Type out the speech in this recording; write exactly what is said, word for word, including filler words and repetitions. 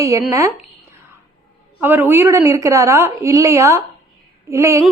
என்ன? அவர் உயிருடன் இருக்கிறாரா இல்லையா, இல்லை எங்க?